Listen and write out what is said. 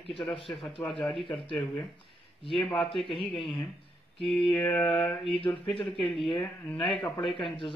की तरफ से फतवा जारी करते हुए ये बातें कही गई हैं कि ईद उल फित्र के लिए नए कपड़े का इंतज़ाम।